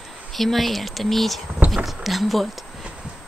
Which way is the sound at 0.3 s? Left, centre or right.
Centre.